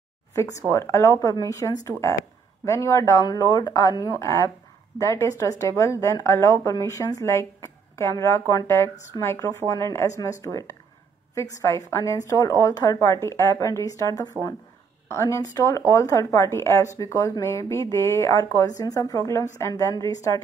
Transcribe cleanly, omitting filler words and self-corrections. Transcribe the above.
Fix 4. Allow permissions to app. When you are download a new app that is trustable, then allow permissions like camera, contacts, microphone and SMS to it. Fix 5. Uninstall all third-party app and restart the phone. Uninstall all third-party apps because maybe they are causing some problems and then restart.